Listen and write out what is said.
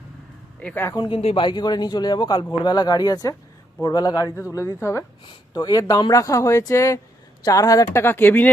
এখন কিন্তু এই বাইকে করে নিয়ে চলে যাবো। কাল ভোরবেলা গাড়ি আছে, ভোরবেলা গাড়িতে তুলে দিতে হবে। তো এর দাম রাখা হয়েছে 4000 টাকা কেবিনে।